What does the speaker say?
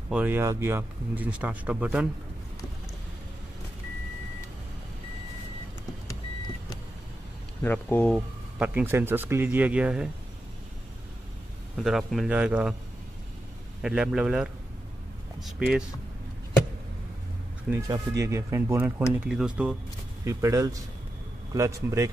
और यह आ गया engine start stop button. इधर आपको पार्किंग सेंसर्स के लिए दिया गया है। उधर आपको मिल जाएगा headlamp leveller, space. इसके नीचे आपको दिया गया फ्रंट बोनट खोलने के लिए दोस्तों, three pedals, clutch, brake.